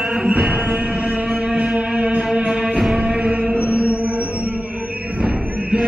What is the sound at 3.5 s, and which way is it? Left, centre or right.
Mantra, right.